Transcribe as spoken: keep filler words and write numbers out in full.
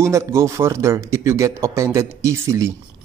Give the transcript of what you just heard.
Do not go further if you get offended easily.